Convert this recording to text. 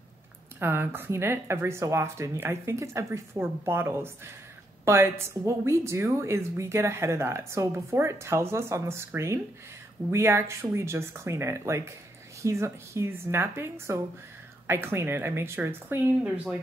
clean it every so often. I think it's every 4 bottles. But what we do is we get ahead of that. So before it tells us on the screen, we actually just clean it. Like he's napping, so I clean it. I make sure it's clean. There's like